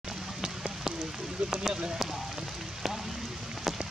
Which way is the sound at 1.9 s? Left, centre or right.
Centre.